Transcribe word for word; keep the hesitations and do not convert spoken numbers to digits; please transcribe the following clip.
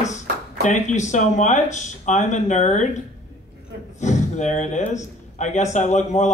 Thank you so much. I'm a nerd. There it is. I guess I look more like.